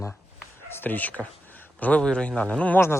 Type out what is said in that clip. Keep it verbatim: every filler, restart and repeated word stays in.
Стрічка. Можливо, і оригінальна. Ну, можна.